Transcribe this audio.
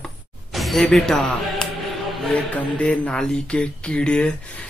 हे बेटा, ये गंदे नाली के कीड़े।